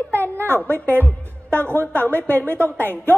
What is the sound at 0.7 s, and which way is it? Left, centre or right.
A woman's voice, left.